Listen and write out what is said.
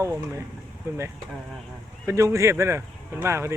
ผมไหมคุณไหม เพิ่นอยู่กรุงเทพฯนั่นน่ะเพิ่นมาพอดี